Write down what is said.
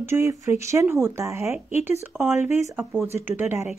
जो ये फ्रिक्शन होता है, it is always opposite to the direction.